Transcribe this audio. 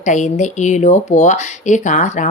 అయింది. ఈలోపు ఇక.